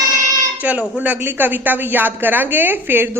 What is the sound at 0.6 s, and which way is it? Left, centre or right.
Speech, right.